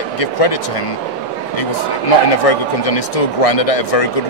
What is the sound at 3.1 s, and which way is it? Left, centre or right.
Speech, left.